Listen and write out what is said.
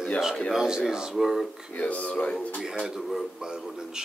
Ashkenazi's work. Yes, right. We had a work by Ronen.